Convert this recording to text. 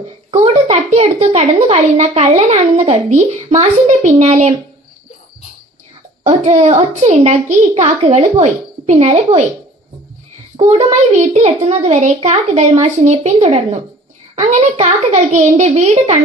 കൂട് തട്ടിയെടുത്തു കടന്നു കളയുന്ന കള്ളനാണെന്ന് കരുതി മാഷിന്റെ പിന്നാലെ ഒച്ചയുണ്ടാക്കി കാക്കകൾ പിന്നാലെ പോയി. കൂടുമായി വീട്ടിലെത്തുന്നതുവരെ കാക്കകൾ മാഷിനെ പിന്തുടർന്നു. അങ്ങനെ കാക്കകൾക്ക് എന്റെ വീട്.